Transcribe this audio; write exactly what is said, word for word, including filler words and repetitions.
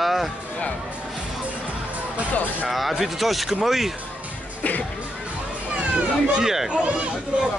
Ja. Fantastisch. Ja, hij vindt het hartstikke mooi. Hier.